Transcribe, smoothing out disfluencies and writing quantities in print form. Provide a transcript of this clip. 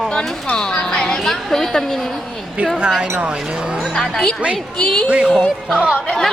ต้นหอม คือวิตามิน พริกไทยหน่อยนึง อีทไม่อี เฮ้ยของ นั่น